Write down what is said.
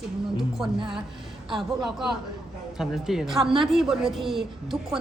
จิตรเมืองนนท์ทุกคนนะคะพวกเราก็ ทำหน้าที่นะ ทำหน้าที่บนเวทีทุกคน